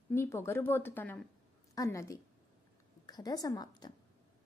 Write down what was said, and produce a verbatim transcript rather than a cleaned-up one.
నీ పొగరుబోతుతనం అన్నది. కథ సమాప్తం.